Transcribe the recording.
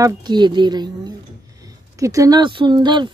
किए दे रही हैं। कितना सुंदर।